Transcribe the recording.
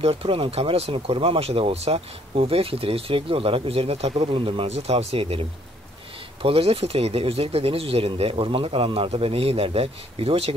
4 Pro'nun kamerasını koruma amaçlı da olsa UV filtreyi sürekli olarak üzerinde takılı bulundurmanızı tavsiye ederim. Polarize filtreyi de özellikle deniz üzerinde, ormanlık alanlarda ve nehirlerde video çekim.